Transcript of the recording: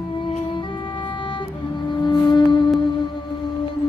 (no speech)